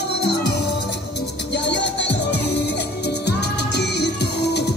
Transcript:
Ya yo te lo di. Y tú.